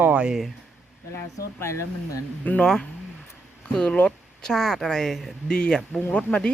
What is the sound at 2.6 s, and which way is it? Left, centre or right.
Speech, centre.